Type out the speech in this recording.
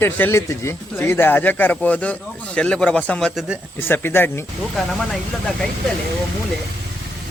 ಶೆಲ್ಲಿತ್ತುಜಿ ಸೀದಾ ಅಜಕಾರ ಪೋದು ಶೆಲ್ಲೆ ಪೂರ ಬಸಂ ಬತ್ತದು ಇಸ ಪಿದಾಡ್ನಿ. ತೂಕ ನಮನ ಇಲ್ಲದ ಕೈತಲೆ ಓ ಮೂಲೆ.